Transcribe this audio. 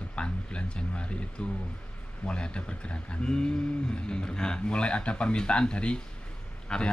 Depan bulan Januari itu mulai ada pergerakan, mulai ada permintaan dari